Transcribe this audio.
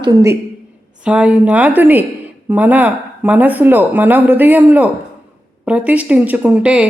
సాయినాథుని మన మనసులో, మన హృదయంలో ప్రతిష్ఠించుకుంటే.